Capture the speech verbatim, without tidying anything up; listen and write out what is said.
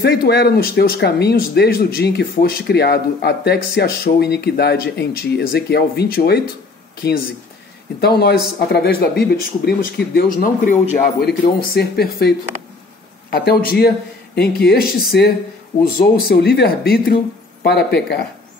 Perfeito era nos teus caminhos desde o dia em que foste criado, até que se achou iniquidade em ti. Ezequiel vinte e oito, quinze. Então nós, através da Bíblia, descobrimos que Deus não criou o diabo, ele criou um ser perfeito. Até o dia em que este ser usou o seu livre-arbítrio para pecar.